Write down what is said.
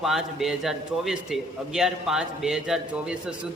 5/2024થી 11/5/2024 સુધી.